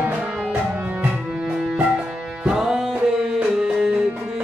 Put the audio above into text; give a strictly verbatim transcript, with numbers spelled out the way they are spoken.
Hare.